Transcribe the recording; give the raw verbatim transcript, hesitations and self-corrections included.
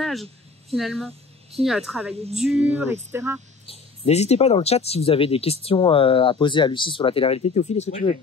Finalement, qui euh, travaillait dur, Mmh. et cetera. N'hésitez pas dans le chat si vous avez des questions euh, à poser à Lucie sur la télé-réalité. Théophile, est-ce que tu veux?